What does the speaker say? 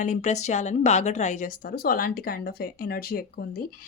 Impress చేయాలని బాగా try చేస్తారు. సో, అలాంటి kind of energy ఎక్కువుంది.